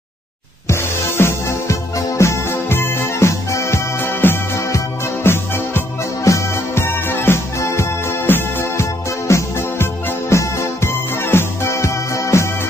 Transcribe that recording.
(no speech)